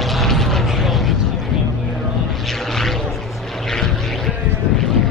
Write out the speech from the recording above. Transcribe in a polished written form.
Show coming up later on.